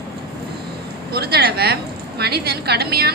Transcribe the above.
ஒரு தடவை மனிதன் கடுமையான.